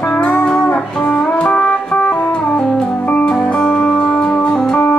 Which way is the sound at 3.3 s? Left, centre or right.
Left.